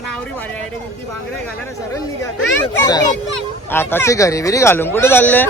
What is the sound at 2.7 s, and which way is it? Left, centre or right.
Speech, centre.